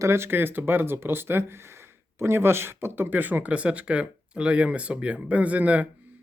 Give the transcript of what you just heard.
Buteleczkę jest to bardzo proste, ponieważ pod tą pierwszą kreseczkę lejemy sobie benzynę.